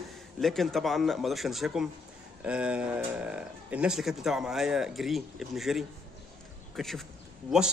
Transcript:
لكن طبعا ما أقدرش انساكم الناس اللي كانت متابعه معايا، جري ابن جيري، كانت شفت وصل.